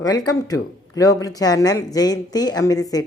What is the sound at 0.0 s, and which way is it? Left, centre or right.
A woman's voice, centre.